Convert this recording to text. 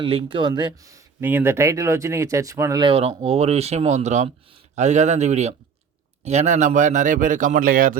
Link வந்து நீங்கள் இந்த டைட்டில் வச்சு நீங்கள் சர்ச் பண்ணலே வரும், ஒவ்வொரு விஷயமும் வந்துடும். அதுக்காக தான் இந்த வீடியோ. ஏன்னா நம்ம நிறைய பேர் கமெண்ட்டில் கேட்கறதுக்கு.